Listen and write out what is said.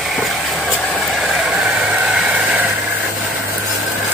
(no speech)